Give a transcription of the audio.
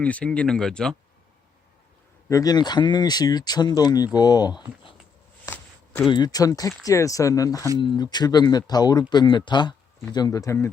생기는 거죠. 여기는 강릉시 유천동이고 그 유천 택지에서는 한 600, 700m, 500, 600m 이 정도 됩니다.